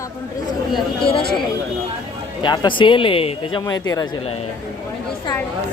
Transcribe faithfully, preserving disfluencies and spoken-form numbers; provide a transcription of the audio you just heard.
आपण ड्रेस घेतला, तेराशेला येतो. ते आता सेल आहे, त्याच्यामुळे तेराशेला आहे. म्हणजे साडे.